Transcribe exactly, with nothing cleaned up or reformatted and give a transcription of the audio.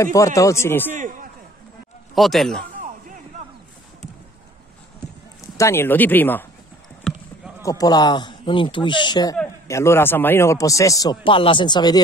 In porta col sinistro. Hotel. Daniello di prima. Coppola non intuisce e allora San Marino col possesso, palla senza vedere.